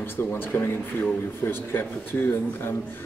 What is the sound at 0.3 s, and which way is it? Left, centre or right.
Speech, left.